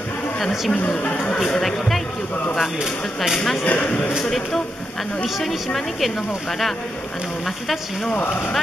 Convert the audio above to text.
楽しみに見ていただきたいということが一つあります。それと一緒に島根県の方から益田市の